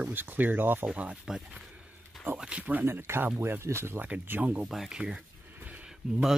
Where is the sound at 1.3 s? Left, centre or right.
Centre.